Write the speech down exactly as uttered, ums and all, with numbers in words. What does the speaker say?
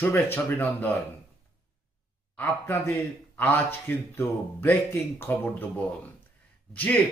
শুভেচ্ছা অভিনন্দন। আপনাদের আজ কিন্তু ব্রেকিং খবর দেব যে।